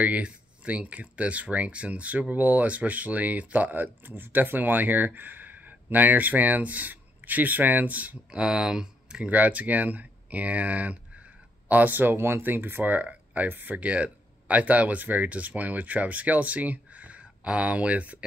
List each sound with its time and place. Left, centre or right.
0.0 s speech: right
8.3 s speech: right
9.2 s speech: right
11.7 s speech: right
12.2 s speech: right
12.4 s speech: right
12.9 s speech: right
13.5 s speech: right
13.7 s speech: right